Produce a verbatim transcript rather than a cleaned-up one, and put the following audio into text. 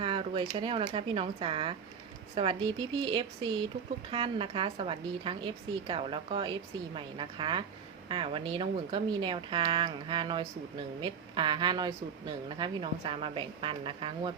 พารวย Channel นะคะพี่น้องจ๋าสวัสดีพี่พี่ FC ทุกทุกๆท่านนะคะ สวัสดีทั้ง FC เก่าแล้วก็ FC ใหม่นะคะอ่าวันนี้น้องหวึงก็มีแนวทางฮานอยสูตรหนึ่งเม็ดอ่าฮานอยสูตรหนึ่งนะคะ พี่น้องจ๋ามาแบ่งปันนะคะ งวด